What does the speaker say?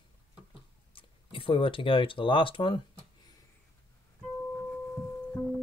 If we were to go to the last one,